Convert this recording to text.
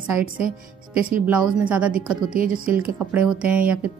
Side से। Specially blouse में ज़्यादा दिक्कत होती है, जो सिल्क के कपड़े होते हैं या फिर।